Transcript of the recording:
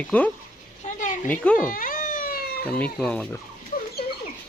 Miku, Miku, Miku আমাদের।